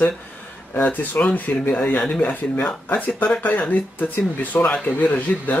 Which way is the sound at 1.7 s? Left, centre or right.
Left.